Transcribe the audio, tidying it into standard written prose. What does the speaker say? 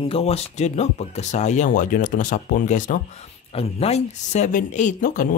Gawas jud, no? Pagkasayang, wa jud na to nasapon, guys, no? Ang 978, no? Kanunay.